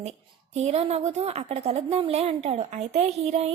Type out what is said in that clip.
Hero నవ్వుతూ అక్కడ కలుద్దాంలే అంటాడు. అయితే హీరోయిన్.